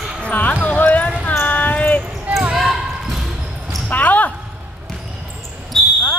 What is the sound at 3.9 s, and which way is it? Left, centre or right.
Speech, left.